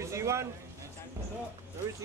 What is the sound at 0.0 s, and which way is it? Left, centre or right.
Speech, right.